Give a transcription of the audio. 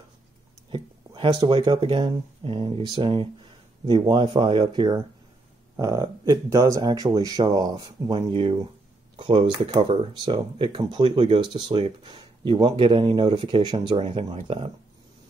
It has to wake up again, and you see the Wi-Fi up here. It does actually shut off when you close the cover, so it completely goes to sleep. You won't get any notifications or anything like that.